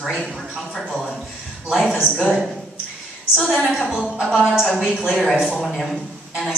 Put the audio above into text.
Great and we're comfortable and life is good. So then about a week later, I phoned him and I